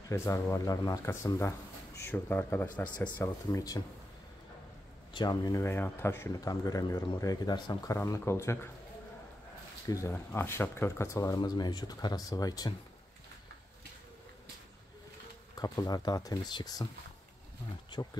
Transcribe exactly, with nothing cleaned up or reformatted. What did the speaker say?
Rezervuarların arkasında şurada arkadaşlar ses yalıtımı için cam yünü veya taş yünü tam göremiyorum. Oraya gidersem karanlık olacak. Güzel. Ahşap kör kasalarımız mevcut kara sıva için. Kapılar daha temiz çıksın. Evet, çok güzel.